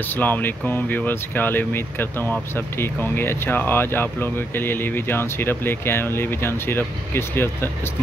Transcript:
अस्सलाम वालेकुम व्यूअर्स, क्या हाल है? उम्मीद करता हूँ आप सब ठीक होंगे। अच्छा, आज आप लोगों के लिए लीवीजान सिरप लेके आए हूँ। लीवीजान सिरप किस लिए?